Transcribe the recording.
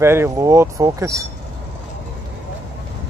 Very lowered focus.